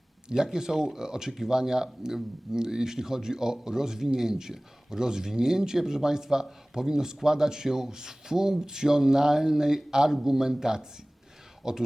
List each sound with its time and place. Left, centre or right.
0.4 s speech: centre